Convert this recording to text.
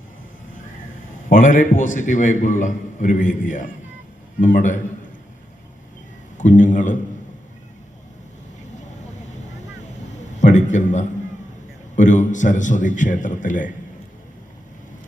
വളരെ പോസിറ്റീവ് വൈബുള്ള ഒരു വേദിയാണ്. നമ്മുടെ കുഞ്ഞുങ്ങൾ പഠിക്കുന്ന ഒരു സരസ്വതി ക്ഷേത്രത്തിലെ.